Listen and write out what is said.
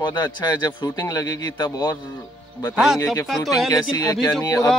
पौधा अच्छा है, जब फ्रूटिंग लगेगी तब और बताएंगे कि फ्रूटिंग कैसी है क्या नहीं है।